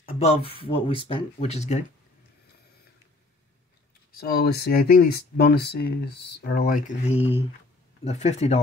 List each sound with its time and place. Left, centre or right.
0.2 s speech: centre
4.2 s speech: left